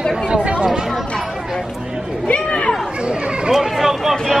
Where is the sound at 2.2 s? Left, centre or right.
Left.